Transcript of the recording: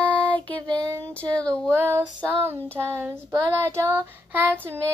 I give in to the world sometimes, but I don't have to make.